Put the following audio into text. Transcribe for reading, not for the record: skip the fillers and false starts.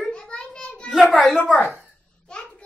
لبای لبای.